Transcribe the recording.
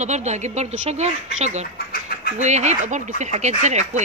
برضو هجيب برضو شجر شجر، وهيبقى برضو في حاجات زرع كويس.